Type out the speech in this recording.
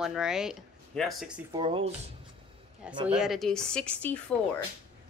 One, right? Yeah, 64 holes. Yeah, so we had to do 64.